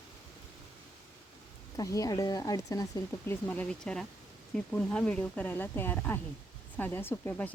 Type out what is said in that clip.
काही अडचण असेल तर प्लीज मला विचारा. मी पुन्हा व्हिडिओ करायला तयार आहे. साध्या सोप्या भाषेत.